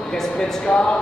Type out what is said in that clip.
Respect du corps.